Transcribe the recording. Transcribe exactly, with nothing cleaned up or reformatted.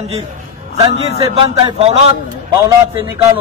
जंजीर, जंजीर से बनता है फौलाद, फौलाद से निकालो।